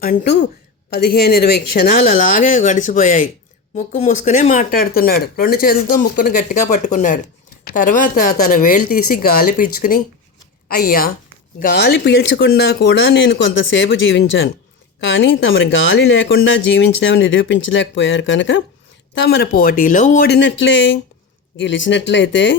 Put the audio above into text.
అంటూ 15-20 క్షణాలు అలాగే గడిచిపోయాయి. ముక్కు మూసుకునే మాట్లాడుతున్నాడు. రెండు చేతులతో ముక్కును గట్టిగా పట్టుకున్నాడు. తర్వాత తన వేలు తీసి గాలి పీల్చుకుని, అయ్యా, గాలి పీల్చకుండా కూడా నేను కొంతసేపు జీవించాను. కానీ తమరు గాలి లేకుండా జీవించడం నిరూపించలేకపోయారు కనుక తమరు పోటీలో ఓడినట్లే. గెలిచినట్లయితే.